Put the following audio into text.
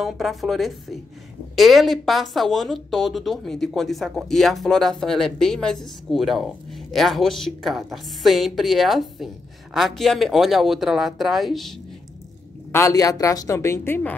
Para florescer. Ele passa o ano todo dormindo. E quando isso e a floração ela é bem mais escura, ó. É arroxicada. Sempre é assim. Aqui, olha a outra lá atrás. Ali atrás também tem mais.